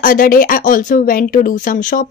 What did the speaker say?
Other day I also went to do some shopping.